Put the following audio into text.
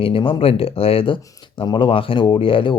Minimum rent, അതായത് നമ്മൾ വാഹനം ഓടിയാലും.